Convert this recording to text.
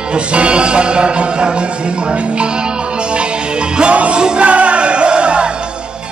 Los celos sacaron encima con su cara.